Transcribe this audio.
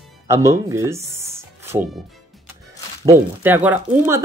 Amoonguss, fogo. Bom, até agora uma